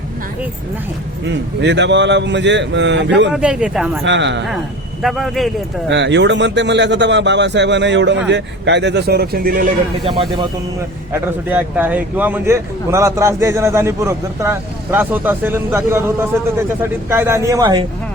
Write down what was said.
नाही. म्हणजे दबावाला म्हणजे भिवून दबाव द्यायले तर आम्हाला. हा, दबाव द्यायले तर. हा, एवढं म्हणते म्हणले आता बाबासाहेबांना एवढं म्हणजे कायद्याचं संरक्षण दिलेलं आहे घटनेच्या माध्यमातून, ॲट्रॉसिटी ॲक्ट आहे किंवा म्हणजे कुणाला त्रास द्यायचा नाही जाणीवपूर्वक. जर त्रास होत असेल आणि जातीवाद होत असेल तर त्याच्यासाठी कायदा नियम आहे.